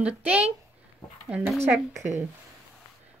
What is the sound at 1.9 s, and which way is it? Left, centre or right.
Speech, right.